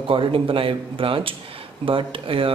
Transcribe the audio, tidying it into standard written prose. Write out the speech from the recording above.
Chorda tympani branch, but